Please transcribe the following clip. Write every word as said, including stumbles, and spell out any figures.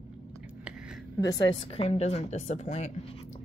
This ice cream doesn't disappoint.